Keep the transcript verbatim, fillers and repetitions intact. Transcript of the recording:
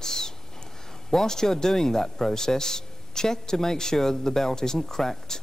Whilst you're doing that process, check to make sure that the belt isn't cracked.